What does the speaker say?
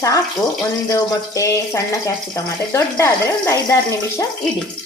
ಸಾಕು. ಒಂದು ಮೊಟ್ಟೆ, ಸಣ್ಣ ಕ್ಯಾಪ್ಸಿಕಮ್ ಆದರೆ. ದೊಡ್ಡ ಆದರೆ ಒಂದು 5-6 ನಿಮಿಷ ಇಡಿ.